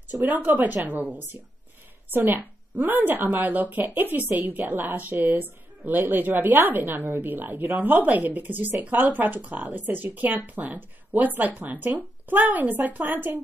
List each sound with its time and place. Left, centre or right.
0.1 s speech: right